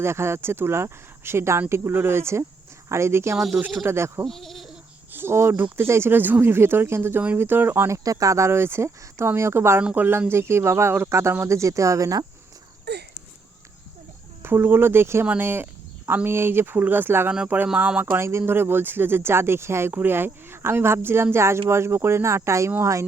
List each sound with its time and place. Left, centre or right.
0.0 s speech: right
3.3 s speech: centre
3.8 s speech: right
4.3 s speech: centre
5.1 s speech: right
7.9 s speech: right
14.4 s speech: right
17.7 s speech: centre
18.0 s speech: right